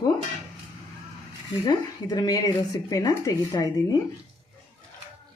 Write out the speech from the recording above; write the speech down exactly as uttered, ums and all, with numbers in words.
ಈಗ ಇದರ ಮೇಲಿರೋ ಸಿಪ್ಪೆನ ತೆಗಿತಾ ಇದ್ದೀನಿ.